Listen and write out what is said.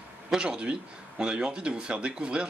Aujourd'hui, on a eu envie de vous faire découvrir.